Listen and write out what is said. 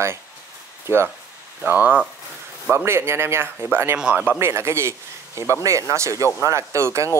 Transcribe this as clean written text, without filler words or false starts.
Đây, chưa? Đó. Bấm điện nha anh em nha. Thì anh em hỏi bấm điện là cái gì? Thì bấm điện nó sử dụng nó là từ cái nguồn.